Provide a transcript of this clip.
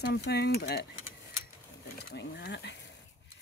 Something, but I've been doing that.